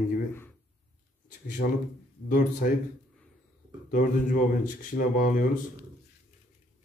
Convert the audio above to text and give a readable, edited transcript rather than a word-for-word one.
Gibi çıkış alıp 4 sayıp 4. Bobinin çıkışına bağlıyoruz.